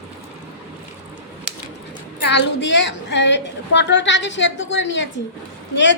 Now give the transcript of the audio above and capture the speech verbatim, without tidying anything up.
আলু দিয়ে পটলটা আগে সেদ্ধ করে নিয়েছি, নিয়ে।